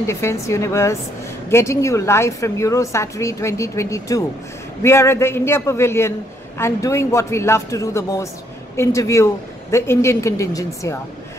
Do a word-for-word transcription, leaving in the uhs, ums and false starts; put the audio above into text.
Defense Universe, getting you live from Eurosatory twenty twenty-two. We are at the India Pavilion and doing what we love to do the most, interview the Indian contingents here.